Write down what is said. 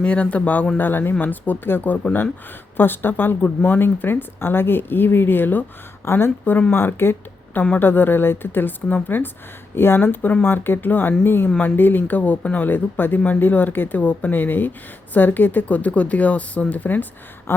మీరంతా బాగుండాలని మనస్ఫూర్తిగా కోరుకున్నాను. First of all good morning friends. అలాగే ఈ వీడియోలో అనంతపురం మార్కెట్ టమాటా ధరలు అయితే తెలుసుకుందాం ఫ్రెండ్స్. ఈ అనంతపురం మార్కెట్లో అన్ని మండీలు ఇంకా ఓపెన్ అవ్వలేదు. 10 మండీల వరకు అయితే ఓపెన్ అయినాయి. సరుకు అయితే కొద్ది కొద్దిగా వస్తుంది ఫ్రెండ్స్.